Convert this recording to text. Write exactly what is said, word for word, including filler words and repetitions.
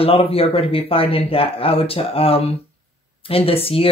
A lot of you are going to be finding that out um, in this year.